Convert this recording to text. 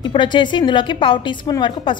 ఇప్పుడు వచ్చేసి ఇందులోకి పావు టీ స్పూన్ వరకు పసుపు.